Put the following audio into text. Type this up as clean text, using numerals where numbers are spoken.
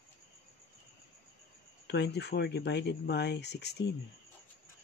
24 divided by 16.